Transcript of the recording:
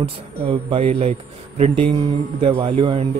Nodes by like printing the value and